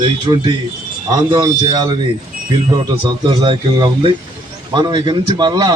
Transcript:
ఇటువంటి ఆందోళన చేయాలని పిలుపువ్వటం సంతోషదాయకంగా ఉంది. మనం ఇక నుంచి మళ్ళా.